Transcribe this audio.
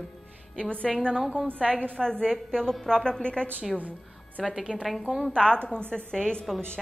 E você ainda não consegue fazer pelo próprio aplicativo. Você vai ter que entrar em contato com o C6 pelo chat.